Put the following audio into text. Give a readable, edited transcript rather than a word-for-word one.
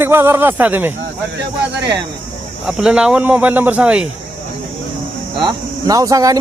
बाजारात असता तुम्ही? बाजार आहे आम्ही. आपलं नाव आणि मोबाईल नंबर सांगा की. नाव सांगा आणि.